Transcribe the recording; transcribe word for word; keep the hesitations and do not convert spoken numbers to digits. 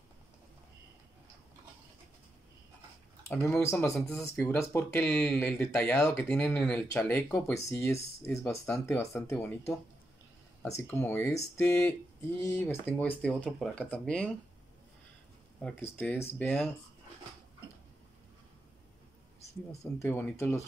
A mí me gustan bastante esas figuras porque el, el detallado que tienen en el chaleco, pues sí es, es bastante, bastante bonito. Así como este. Y pues tengo este otro por acá también, para que ustedes vean. Sí, bastante bonitos los